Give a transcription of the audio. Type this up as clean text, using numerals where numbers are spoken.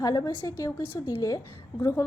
ভালোবেসে কেউ কিছু দিলে গ্রহণ।